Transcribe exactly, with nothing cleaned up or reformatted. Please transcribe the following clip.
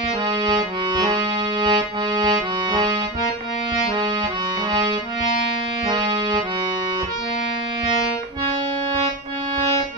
(no speech)